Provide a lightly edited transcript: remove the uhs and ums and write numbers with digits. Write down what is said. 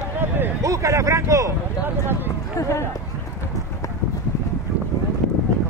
¡Búscala, Franco!